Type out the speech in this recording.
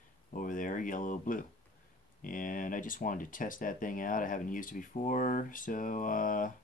over there, yellow blue. And I just wanted to test that thing out. I haven't used it before, so.